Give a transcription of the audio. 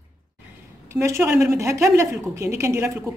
كما شفتوا غنمرمدها كاملة في الكوك، يعني كنديرها في الكوك.